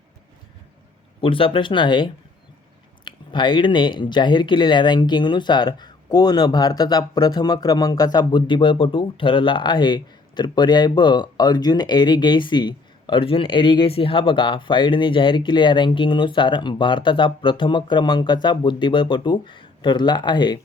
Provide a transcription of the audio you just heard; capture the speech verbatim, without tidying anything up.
पुढचा प्रश्न आहे, फाईडने जाहीर केलेल्या रँकिंगनुसार कोण भारताचा प्रथम क्रमांकाचा बुद्धिबळपटू ठरला आहे? तर पर्याय ब अर्जुन एरिगैसी. अर्जुन एरिगैसी हा बघा फाईडने जाहीर केलेल्या रँकिंगनुसार भारताचा प्रथम क्रमांकाचा बुद्धिबळपटू ठरला आहे.